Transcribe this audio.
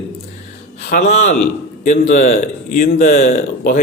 ஹலால் என்ற இந்த வகை.